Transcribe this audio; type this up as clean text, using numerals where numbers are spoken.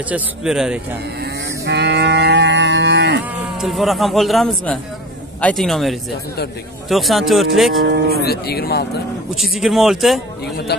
Sut berar ekan. Telefon raqam qoldiramizmi? Ayting nomeringizni. 94lik. 94lik 326 326 29.